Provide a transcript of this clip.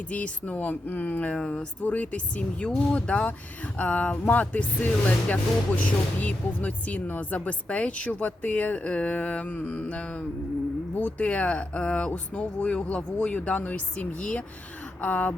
Дійсно створити сім'ю, да, мати сили для того, щоб її повноцінно забезпечувати, бути основою, главою даної сім'ї.